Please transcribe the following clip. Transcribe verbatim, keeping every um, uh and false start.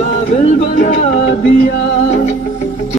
काबिल बना दिया।